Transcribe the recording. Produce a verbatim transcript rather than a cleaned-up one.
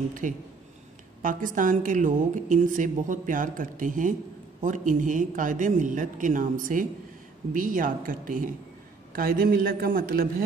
थे। पाकिस्तान के लोग इनसे बहुत प्यार करते हैं और इन्हें कायदे मिल्लत के नाम से भी याद करते हैं। कायदे मिल्लत का मतलब है।